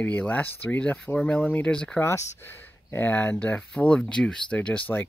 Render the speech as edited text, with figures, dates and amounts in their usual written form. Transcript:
Maybe less, 3 to 4 millimeters across, and full of juice. They're just like